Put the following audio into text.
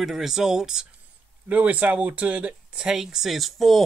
The results. Lewis Hamilton takes his fourth.